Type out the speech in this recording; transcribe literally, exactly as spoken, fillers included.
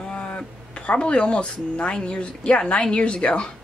Uh, probably almost nine years, yeah, nine years ago.